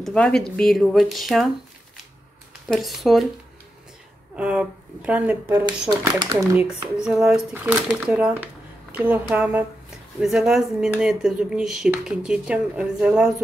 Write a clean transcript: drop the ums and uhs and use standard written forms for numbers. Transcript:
Два відбілювача Персоль, пральний порошок Екомікс. Взяла ось такий 1,5 кілограма. Взяла змінити зубні щітки дітям. Взяла.